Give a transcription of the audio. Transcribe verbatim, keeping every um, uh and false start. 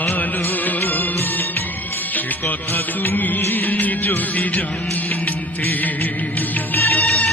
ভালো, সে কথা তুমি যদি জানতে।